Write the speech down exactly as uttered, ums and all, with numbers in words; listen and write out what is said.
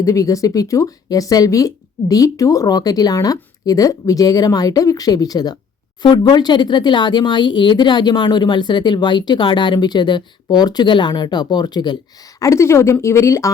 ഇത് വികസിപ്പിച്ചു. S L V D two റോക്കറ്റിലാണ് ഇത് വിജയകരമായിട്ട് വിക്ഷേപിച്ചത്. ഫുട്ബോൾ ചരിത്രത്തിൽ ആദ്യമായി ഏത് രാജ്യമാണ് ഒരു മത്സരത്തിൽ വൈറ്റ് കാർഡ് ആരംഭിച്ചത്? പോർച്ചുഗൽ ആണ് കേട്ടോ, പോർച്ചുഗൽ. അടുത്ത ചോദ്യം, ഇവരിൽ.